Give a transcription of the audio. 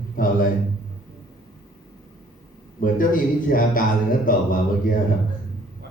ทำอะไร เหมือนจะมีวิชาการเลยนะตอบมาเมื่อกี้ครับ